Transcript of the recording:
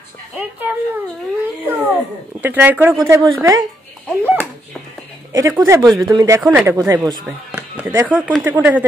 এটা ট্রাই করো, কোথায় বসবে এটা, কোথায় বসবে তুমি দেখো না, এটা কোথায় বসবে, এটা দেখো কোনটার সাথে।